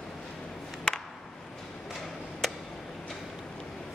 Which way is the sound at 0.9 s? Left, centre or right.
Centre.